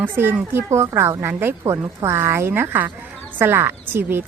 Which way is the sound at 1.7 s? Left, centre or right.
Right.